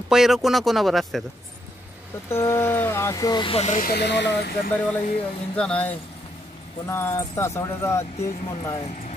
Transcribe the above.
पैरं कोणाकोणावर असतात? तर अशोक भंडारी कल्याणवाला गंधारीवाला ही इंजन आहे, पुन्हा तासवड्याचा तेज म्हणून आहे.